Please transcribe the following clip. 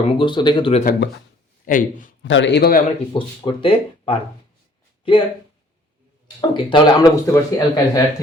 মুখস্থ থেকে দূরে থাকবা। এই তাহলে এইভাবে আমরা কি প্রস্তুত করতে পারি। ক্লিয়ার? ওকে, তাহলে আমরা বুঝতে পারছি অ্যালকাইল হ্যালাইড।